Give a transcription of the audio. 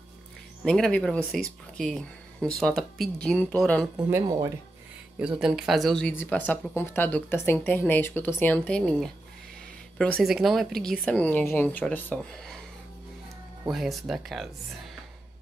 Nem gravei pra vocês porque meu celular tá pedindo, implorando por memória. Eu tô tendo que fazer os vídeos e passar pro computador que tá sem internet, porque eu tô sem anteninha. Pra vocês aqui não é preguiça minha, gente, olha só. O resto da casa.